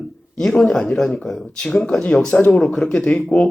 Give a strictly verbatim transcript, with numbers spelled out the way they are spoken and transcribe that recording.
이론이 아니라니까요. 지금까지 역사적으로 그렇게 돼 있고.